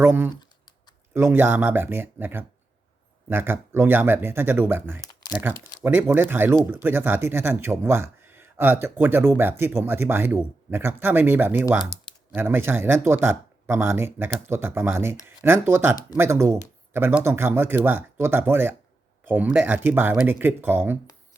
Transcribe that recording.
รม ลงยามาแบบนี้นะครับ ลงยาแบบนี้ท่านจะดูแบบไหนนะครับ วันนี้ผมได้ถ่ายรูปเพื่อจะสาธิตให้ท่านชมว่า ควรจะดูแบบที่ผมอธิบายให้ดูนะครับ ถ้าไม่มีแบบนี้วางนะไม่ใช่นั้นตัวตัดประมาณนี้นะครับ ตัวตัดประมาณนี้นั้นตัวตัดไม่ต้องดูแต่เป็นบล็อกทองคำก็คือว่าตัวตัดผมได้อธิบายไว้ในคลิปของ